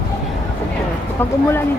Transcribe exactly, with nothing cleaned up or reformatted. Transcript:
Oh, kapag umulan.